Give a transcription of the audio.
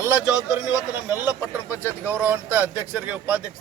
ಎಲ್ಲ ಜವಾಬ್ದಾರಿ ಇವತ್ತು ನಮ್ಮೆಲ್ಲ ಪಟ್ಟಣ ಪಂಚಾಯತ್ ಗೌರವಾನ್ವಿತ ಅಧ್ಯಕ್ಷರಿಗೆ, ಉಪಾಧ್ಯಕ್ಷ.